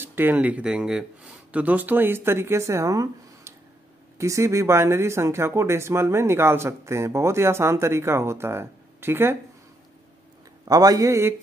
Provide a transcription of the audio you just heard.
10 लिख देंगे। तो दोस्तों इस तरीके से हम किसी भी बाइनरी संख्या को डेसिमल में निकाल सकते हैं, बहुत ही आसान तरीका होता है। ठीक है, अब आइए एक